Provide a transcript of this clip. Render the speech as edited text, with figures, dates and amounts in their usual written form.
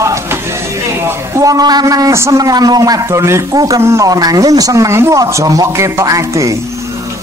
Wong lanang seneng lan wong wadon iku kena, nanging senengmu aja mok ketokake.